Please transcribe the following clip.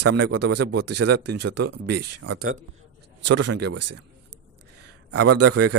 সামনে কত বসে? 32,320, অর্থাৎ ছোট সংখ্যা বসে। আবার দেখো এখানে।